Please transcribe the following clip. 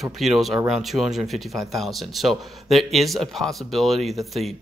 Torpedoes are around 255,000. So there is a possibility that the